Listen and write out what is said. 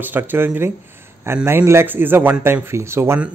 structural engineering, and 9 lakhs is a one-time fee. So